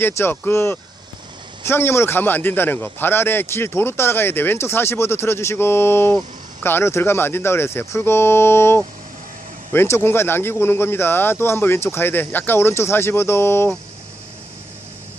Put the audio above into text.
얘기했죠. 그 휴양림으로 가면 안 된다는 거. 발 아래 길 도로 따라가야 돼. 왼쪽 45도 틀어주시고 그 안으로 들어가면 안 된다고 그랬어요. 풀고 왼쪽 공간 남기고 오는 겁니다. 또 한번 왼쪽 가야 돼. 약간 오른쪽 45도.